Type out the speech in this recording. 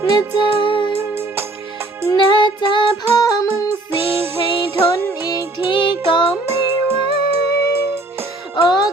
นะจ๊ะ นะจ๊ะพ่อมึงสิให้ทนอีกทีก็ไม่ไหว โอ